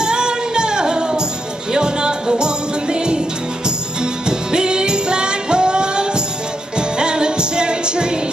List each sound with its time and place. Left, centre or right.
0.0 s music: right